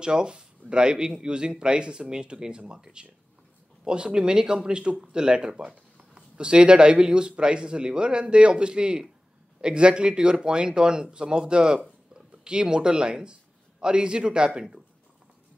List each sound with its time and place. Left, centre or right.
0.0 s a man's voice: right